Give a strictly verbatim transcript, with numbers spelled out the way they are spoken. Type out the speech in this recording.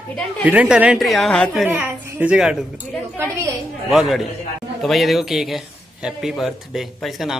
Hidden talent यहाँ हाथ में नहीं, नीचे काटो। कट भी गई। बहुत बढ़िया। तो भाई ये देखो केक है, हैप्पी बर्थडे, पर इसका नाम।